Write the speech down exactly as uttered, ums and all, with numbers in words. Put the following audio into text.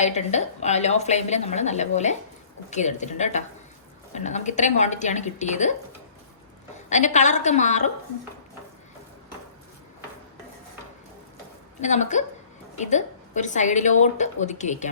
ആയിട്ടുണ്ട്. ലോ ഫ്ലെയിമിൽ നമ്മൾ നല്ലപോലെ കുക്ക് ചെയ്തെടുത്തിട്ടുണ്ട് കേട്ടോ. കണ്ടോ, നമുക്ക് ഇത്രയും ക്വാണ്ടിറ്റിയാണ് കിട്ടിയത്. അതിന്റെ കളറൊക്കെ മാറും. പിന്നെ നമുക്ക് ഇത് ഒരു സൈഡിലോട്ട് ഒതുക്കി വെക്കാം.